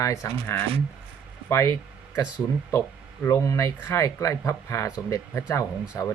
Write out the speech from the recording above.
ายสังหาร ไฟกระสุนตกลงในค่ายใกล้พลับพลาสมเด็จพระเจ้าหงสาว